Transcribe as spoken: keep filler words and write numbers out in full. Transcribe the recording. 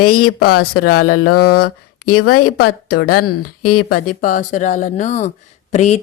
వెయ్యి పాసురాలలో ఇవై పత్తుడన్ ఈ పది పాసురాలను ప్రీ.